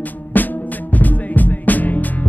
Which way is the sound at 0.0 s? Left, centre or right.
Left.